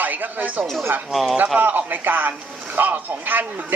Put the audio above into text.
อยก็เคยส่งค่ะ อ๋อ แล้วก็ออกรายการของท่าน